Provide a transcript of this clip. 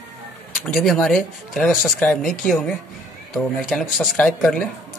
जो भी हमारे चैनल को सब्सक्राइब नहीं किए होंगे तो मेरे चैनल को सब्सक्राइब कर लें।